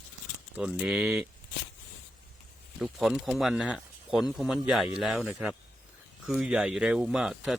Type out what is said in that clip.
ต้นนี้ ดูผลของมันนะฮะผลของมันใหญ่แล้วนะครับ คือใหญ่เร็วมากถ้า